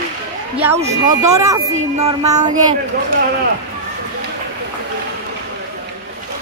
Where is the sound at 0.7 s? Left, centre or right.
Right.